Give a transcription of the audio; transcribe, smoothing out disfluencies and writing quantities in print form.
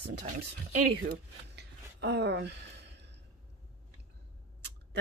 Sometimes. Anywho,